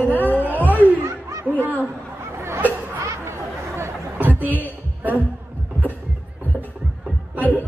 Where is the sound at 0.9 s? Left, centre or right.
Right.